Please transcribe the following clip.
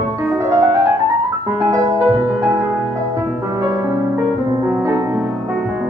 (no speech)